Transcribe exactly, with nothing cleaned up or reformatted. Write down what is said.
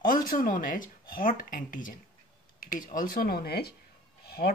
Also known as hot antigen. It is also known as hot.